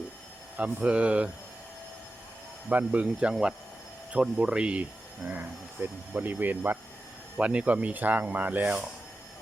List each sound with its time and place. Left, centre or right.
0.5 s speech: centre
2.6 s speech: centre
7.3 s speech: centre